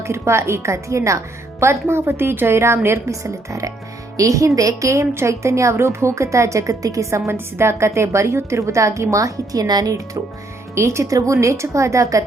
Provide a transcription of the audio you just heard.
ಆಗಿರುವ ಈ ಕಥೆಯನ್ನ ಪದ್ಮಾವತಿ ಜಯರಾಮ್ ನಿರ್ಮಿಸಲಿದ್ದಾರೆ. ಈ ಹಿಂದೆ ಕೆಎಂ ಚೈತನ್ಯ ಅವರು ಭೂಗತ ಜಗತ್ತಿಗೆ ಸಂಬಂಧಿಸಿದ ಕತೆ ಬರೆಯುತ್ತಿರುವುದಾಗಿ ಮಾಹಿತಿಯನ್ನ ನೀಡಿದರು. ಈ ಚಿತ್ರವು ನಿಜವಾದ ಕತೆ.